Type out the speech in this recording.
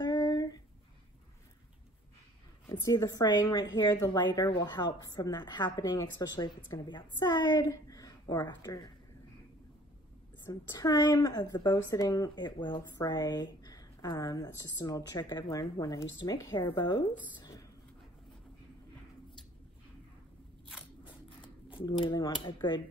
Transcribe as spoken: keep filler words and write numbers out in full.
And see the fraying right here? The lighter will help from that happening, especially if it's gonna be outside or after some time of the bow sitting, it will fray. Um, that's just an old trick I've learned when I used to make hair bows. You really want a good